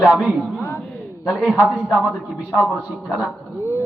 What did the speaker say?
আমিন। তাহলে এই হাদিসটা আমাদের কি বিশাল বড় শিক্ষা না?